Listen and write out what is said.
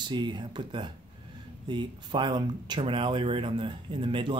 See, I put the filum terminale right on in the midline.